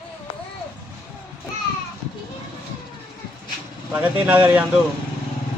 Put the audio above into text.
ప్రగతి నగర్ యందు.